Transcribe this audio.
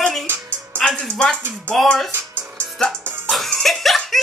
Money. I just rock these bars. Stop.